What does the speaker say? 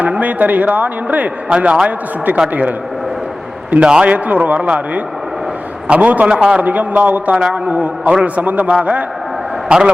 நன்மை தருகிறான் என்று அந்த ஆயத்தை சுட்டி காட்டுகிறது. இந்த ஆயத்தில் ஒரு வரலாறு. அபூ தல்ஹா ரலியல்லாஹு தஆலா அன்ஹு அவர்கள் சம்பந்தமாக.